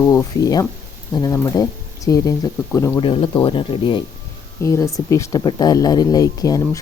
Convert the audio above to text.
Of ചെയ്യാം. അങ്ങനെ നമ്മുടെ ചീരയും ചക്കക്കുരും കൂടിയുള്ള തോരൻ റെഡിയായി. ഈ റെസിപ്പി ഇഷ്ടപ്പെട്ടാൽ എല്ലാവരും ലൈക്ക് ചെയ്യാനും.